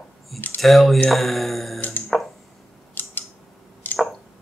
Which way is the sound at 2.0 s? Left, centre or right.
Centre.